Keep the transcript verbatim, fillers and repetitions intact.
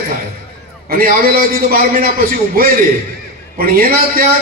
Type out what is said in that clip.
થાય અને આવેલા હોય તો બાર મહિના પછી ઊભો રહે, પણ એના ત્યાં.